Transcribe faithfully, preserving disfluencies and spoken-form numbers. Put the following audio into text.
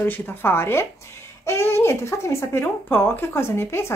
Riuscita a fare. E niente, fatemi sapere un po' che cosa ne pensate.